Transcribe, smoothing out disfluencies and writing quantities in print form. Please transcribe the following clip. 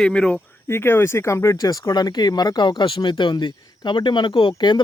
మీరు eKYC complete చేసుకోవడానికి మరొక అవకాశం అయితే ఉంది. కాబట్టి మనకు కేంద్ర